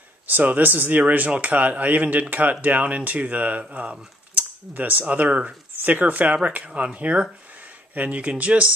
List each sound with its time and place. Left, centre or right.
0.3 s speech: right